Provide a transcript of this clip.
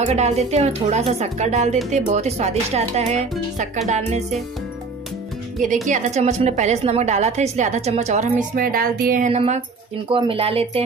डाल देते हैं और थोड़ा सा शक्कर डाल देते हैं, बहुत ही स्वादिष्ट आता है शक्कर डालने से। ये देखिए आधा चम्मच हमने पहले से नमक डाला था, इसलिए आधा चम्मच और हम इसमें डाल दिए हैं नमक। इनको हम मिला लेते हैं।